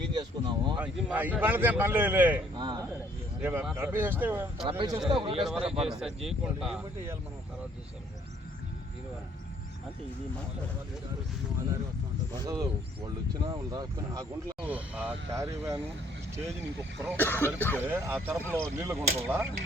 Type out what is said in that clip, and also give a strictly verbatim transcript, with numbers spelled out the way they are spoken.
Clean చేసుకుందాము. ఈ బండితే పని లేదులే. ఆ. రేపు రబ్బీ చేస్తే రబ్బీ చేస్తే ఒక రూపాయి వేసుకుందాం. చేయకుండా తర్వాత చేశారు. అంటే ఇది మాట్లాడాలి. ప్రసాద్, వాళ్ళు వచ్చినా వాళ్ళు రాకపోయినా ఆ గుంటలో ఆ క్యారీ వ్యాన్ స్టేజ్ని ఇంకొకరు జరిపితే ఆ తరపులో నీళ్ళ గుంటల్లా.